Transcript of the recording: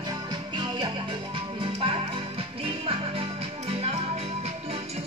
3, 4, 5, 6, 7.